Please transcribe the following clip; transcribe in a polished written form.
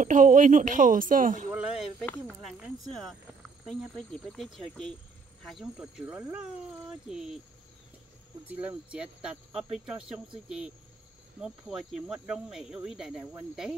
Thô ơi nụ thô sao? Bé thì một lần căng xưa, bé nhà bé chị bé tết chờ chị, hai chúng tôi chỉ lo lo chị, cũng chỉ lần chết ta ở bé cho xong chị, mua phùa chị mua đông này yêu ý đại đại vấn đề.